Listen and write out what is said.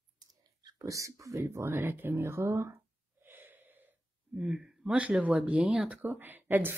Je ne sais pas si vous pouvez le voir à la caméra. Moi, je le vois bien, en tout cas. La